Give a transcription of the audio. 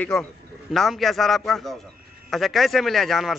ठीक हो। नाम क्या है सर आपका? अच्छा, कैसे मिले हैं जानवर?